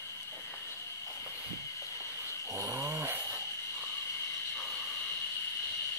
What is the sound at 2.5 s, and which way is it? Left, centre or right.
Snoring, right.